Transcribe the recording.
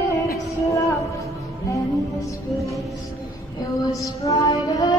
This love and this bliss. It was brighter.